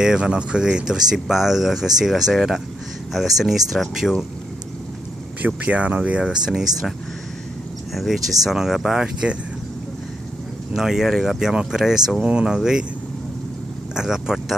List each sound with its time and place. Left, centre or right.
0.0 s speech: centre
5.4 s speech: right
7.9 s speech: centre
10.7 s speech: centre
13.9 s speech: centre